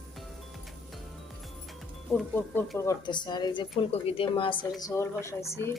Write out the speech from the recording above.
পুরপুর পুরপুর করতেছে। আর এই যে ফুলকপি দিয়ে মাছের ঝোল বসাইছি।